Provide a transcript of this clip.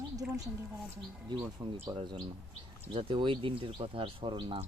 জীবন সঙ্গী করার জন্য। জীবন সঙ্গী করার জন্য, যাতে ওই দিনটির কথা আর স্মরণ না।